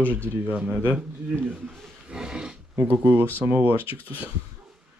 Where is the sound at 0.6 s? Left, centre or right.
Right.